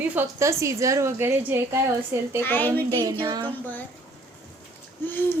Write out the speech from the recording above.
मी फक्त सीझर वगैरे जे काय असेल ते करून देणार. Cucumber.